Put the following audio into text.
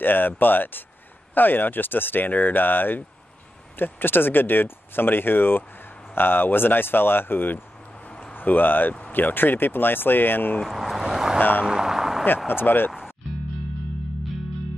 but, oh, you know, just a standard, just as a good dude, somebody who was a nice fella who you know, treated people nicely, and yeah, that's about it.